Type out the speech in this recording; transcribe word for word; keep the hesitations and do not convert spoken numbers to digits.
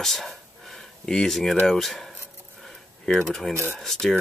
Easing it out here between the steer.